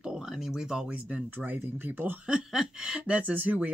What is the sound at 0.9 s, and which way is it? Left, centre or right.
Speech, right.